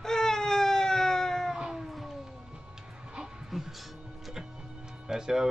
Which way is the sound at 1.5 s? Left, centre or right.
Centre.